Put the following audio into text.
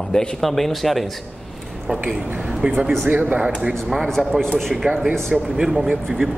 Nordeste e também no Cearense. Ok. O Ivan Bezerra, da Rádio Verdes Mares, após sua chegada, esse é o primeiro momento vivido.